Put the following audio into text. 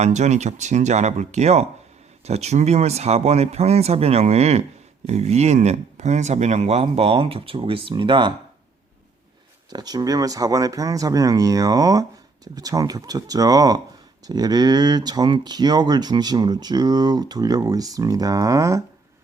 완전히 겹치는지 알아볼게요. 자, 준비물 4번의 평행사변형을 위에 있는 평행사변형과 한번 겹쳐보겠습니다. 자, 준비물 4번의 평행사변형이에요. 자, 처음 겹쳤죠? 자, 얘를 점 기역을 중심으로 쭉 돌려보겠습니다.